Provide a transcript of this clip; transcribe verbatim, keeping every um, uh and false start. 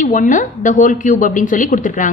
ஒன்று the whole cube அப்படின்னு சொல்லி கொடுத்துருக்காங்க.